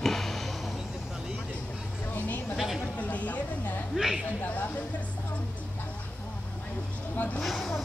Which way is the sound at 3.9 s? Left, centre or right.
Centre.